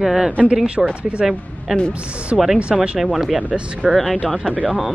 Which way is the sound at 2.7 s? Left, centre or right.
Centre.